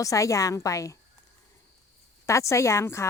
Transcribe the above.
สายยางไป ตัดสายยางเขา